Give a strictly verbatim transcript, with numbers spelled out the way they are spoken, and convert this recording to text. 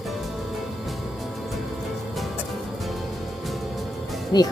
นี่